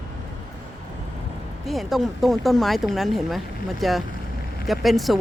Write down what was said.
ที่เห็นต้นไม้ตรงนั้นเห็นไหมมันจะเป็นส